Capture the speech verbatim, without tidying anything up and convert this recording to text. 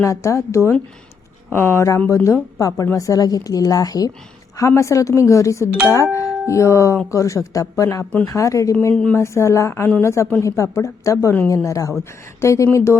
आता दोन रामबंधू पापड मसाला घेतलेला आहे. हा मसाला तुम्ही घरीसुद्धा करू शकता, पण आपण हा रेडीमेड मसाला आणूनच आपण हे पापड आता बनवून घेणार आहोत. तर इथे मी दोन.